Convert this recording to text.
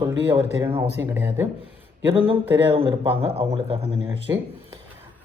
சொல்லி அவர் தெரியணும்னு அவசியம் கிடையாது. இருந்தும் தெரியாதவங்க இருப்பாங்க, அவங்களுக்காக இந்த நிகழ்ச்சி.